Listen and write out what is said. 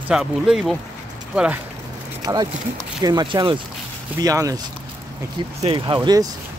Taboo label, but I like to keep getting my channels to be honest and keep saying how it is.